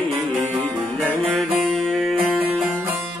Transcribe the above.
Dillerim.